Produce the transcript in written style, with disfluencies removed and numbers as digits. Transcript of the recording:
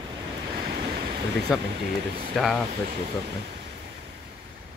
It'll be something dead, a starfish or something.